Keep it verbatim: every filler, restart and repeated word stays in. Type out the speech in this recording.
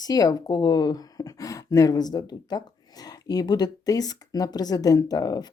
А в кого нерви здадуть, так? І буде тиск на президента.